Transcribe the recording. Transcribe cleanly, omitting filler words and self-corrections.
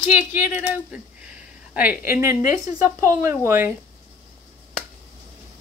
Can't get it open. Alright, and then this is a Polaroid.